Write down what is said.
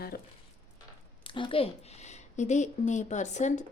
Okay, ఇది మీ person.